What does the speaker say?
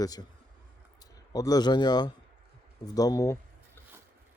Wiecie. Od leżenia w domu.